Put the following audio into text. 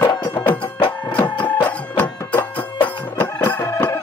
(no speech)